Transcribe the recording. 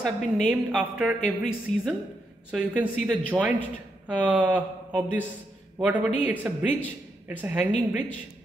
Have been named after every season. So you can see the joint of this waterbody. It's a bridge, it's a hanging bridge.